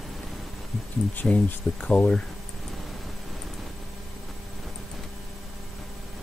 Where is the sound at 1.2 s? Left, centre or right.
Centre.